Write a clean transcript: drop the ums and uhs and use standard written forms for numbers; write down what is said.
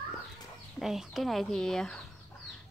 Đây, cái này thì.